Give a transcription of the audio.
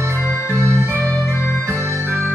(no speech)